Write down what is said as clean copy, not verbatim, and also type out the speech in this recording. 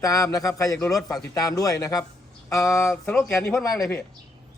ตามนะครับใครอยากดูรถฝากติดตามด้วยนะครับ สโลแกนนี่พ่นว่างเลยพี่